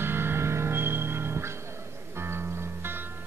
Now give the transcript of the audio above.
(no speech)